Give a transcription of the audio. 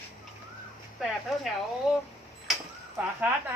แตกแถวแถว ฝาคลัตช์นะ